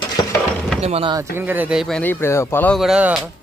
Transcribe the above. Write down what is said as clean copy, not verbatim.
మన chicken curry అయితే అయిపోయింది. ఇప్పుడు పలావ్ కూడా.